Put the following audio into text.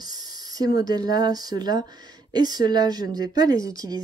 Ces modèles-là, ceux-là et ceux-là, je ne vais pas les utiliser.